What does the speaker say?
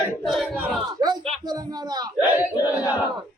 Jai Telangana.